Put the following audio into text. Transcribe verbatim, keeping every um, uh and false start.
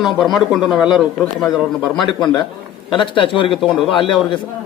ನಾವು ಬರ್ಮಾಡಿಕೊಂಡು, ನಾವೆಲ್ಲರೂ ಕುರುಬ ಸಮಾಜದವರನ್ನು ಬರ್ಮಾಡಿಕೊಂಡ ಕನಕ ಸ್ಟ್ಯಾಚುವರೆಗೆ ತಗೊಂಡು ಹೋದು. ಅಲ್ಲಿ ಅವರಿಗೆ.